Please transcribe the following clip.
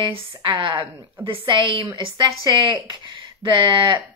The same aesthetic, the